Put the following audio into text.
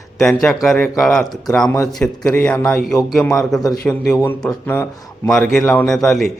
त्यांच्या कार्यकाळात ग्रामस्थ, शेतकरी यांना योग्य मार्गदर्शन देऊन प्रश्न मार्गी लावण्यात आले.